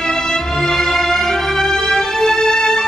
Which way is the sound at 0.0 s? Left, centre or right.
Centre.